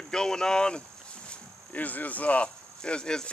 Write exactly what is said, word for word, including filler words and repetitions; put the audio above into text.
Going on. His his uh his his.